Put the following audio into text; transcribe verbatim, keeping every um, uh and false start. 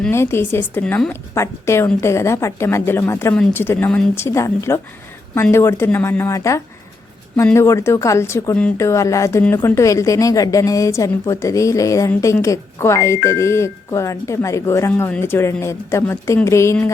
తీసేస్తున్నాం. పట్టే ఉంటాయి కదా, పట్టె మధ్యలో మాత్రం ఉంచుతున్నాం. ఉంచి దాంట్లో మందు కొడుతున్నాం అన్నమాట. మందు కొడుతూ కలుచుకుంటూ అలా దున్నుకుంటూ వెళ్తేనే గడ్డి అనేది చనిపోతుంది, లేదంటే ఇంకెక్కువ అవుతుంది. ఎక్కువ అంటే మరి ఘోరంగా ఉంది చూడండి, ఎంత మొత్తం గ్రీన్గా.